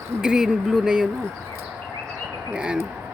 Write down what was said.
Green blue na yun, oh. Yan.